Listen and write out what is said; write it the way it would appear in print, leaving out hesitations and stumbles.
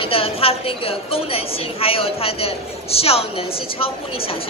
觉得它那个功能性还有它的效能是超乎你想象。